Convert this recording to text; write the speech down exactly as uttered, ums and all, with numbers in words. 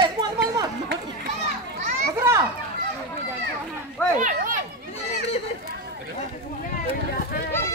Semua, semua, semua. Segera. Woi. Sini, sini, sini.